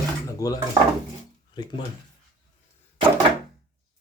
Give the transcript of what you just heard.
Nagwala na si Rickman.